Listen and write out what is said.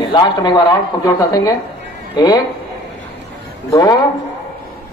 Last में एक बार और खूब जोर से हंसेंगे। 1 2।